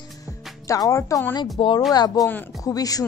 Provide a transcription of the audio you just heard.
টাওয়ারটা অনেক বড় এবং খুবই সুন্দর।